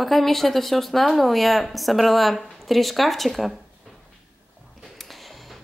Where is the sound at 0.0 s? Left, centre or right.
Centre.